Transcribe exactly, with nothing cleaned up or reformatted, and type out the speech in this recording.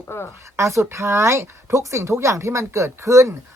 เออ อ่ะสุดท้ายทุกสิ่งทุกอย่างที่มันเกิดขึ้น